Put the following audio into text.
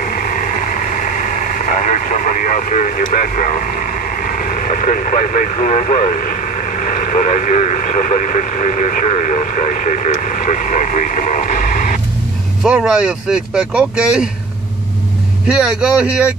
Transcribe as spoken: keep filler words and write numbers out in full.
I heard somebody out there in your background. I couldn't quite make who it was, but I hear somebody mixing in your stereo, Sky Shaker. Six pack, read them all. Four Riot six pack, okay. Here I go, here I